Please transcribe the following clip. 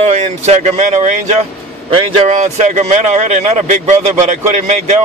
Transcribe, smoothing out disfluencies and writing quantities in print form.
In Sacramento, Ranger. Ranger around Sacramento. I heard another big brother, but I couldn't make that.